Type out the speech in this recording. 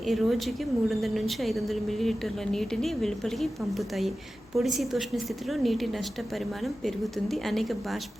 రోజుకి 300 నుంచి 500 మిల్లీలీటర్ల నీటిని వెలుపలికి పంపుతాయి. పొడి శీతోష్ణ స్థితిలో నీటి నష్ట పరిమాణం పెరుగుతుంది. అనేక బాష్ప.